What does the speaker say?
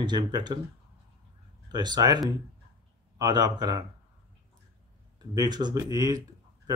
جیٚمہِ پٮ۪ٹھ تۄہہِ سارنٕے آداب کران۔ تہٕ بیٚیہِ چھُس بہٕ عیٖد۔